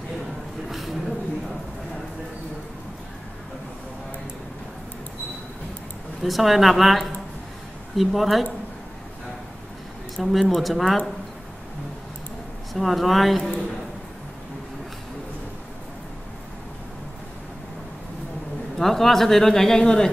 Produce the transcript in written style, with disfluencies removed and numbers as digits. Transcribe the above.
Thế sau này nạp lại import hex, xong main 1.h, xong rồi write. Đó, các bạn sẽ thấy nó nháy nhanh luôn này.